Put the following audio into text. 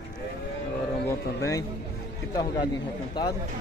Agora um bom também. Aqui tá o gadinho recontado.